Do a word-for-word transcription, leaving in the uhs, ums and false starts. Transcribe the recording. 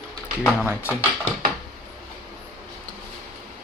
TV अन एकछिन।